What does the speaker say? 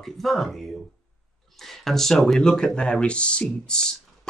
Value. And so we look at their receipts.